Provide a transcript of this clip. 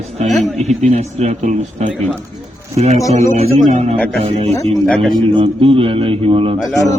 নাস্তাইন ইহদিনাস সিরাতাল মুস্তাকিম সিরাতাল লাযিনা আনআমতা আলাইহিম গায়রিল মাগদুবি আলাইহিম ওয়ালাদ।